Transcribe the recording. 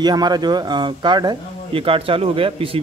ये हमारा जो कार्ड है, ये कार्ड चालू हो गया।